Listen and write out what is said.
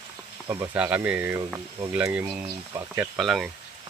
Mabasa kami, wag lang yung paakyat pa lang eh.